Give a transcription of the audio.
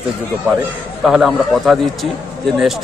যদি পারে, তাহলে আমরা কথা দিচ্ছি যে নেক্সট।